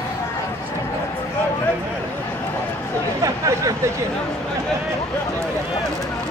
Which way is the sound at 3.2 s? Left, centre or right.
Right.